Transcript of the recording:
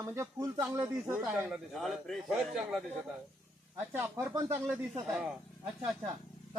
म्हणजे फुल चांगलं दिसत आहे. फुल चांगला दिसत आहे, फळ चांगला दिसत आहे. अच्छा, फर पण चांगलं दिसत आहे. अच्छा.